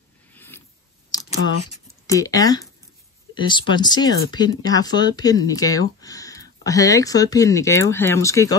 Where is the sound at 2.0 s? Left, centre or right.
Centre.